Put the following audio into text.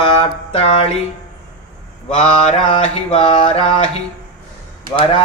Vartali Varahi Varahi.